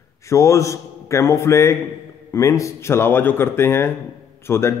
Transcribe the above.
Shows camouflage means छलावा जो करते हैं, so that.